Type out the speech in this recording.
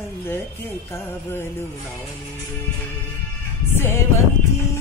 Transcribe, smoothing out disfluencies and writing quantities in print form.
ಅಂದಕ್ಕೆ ಕಾವಲು ನಾನಿರುವೆ ಸೇವಂತಿ.